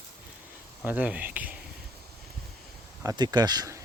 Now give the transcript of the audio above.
Подиви який. А ти кажеш,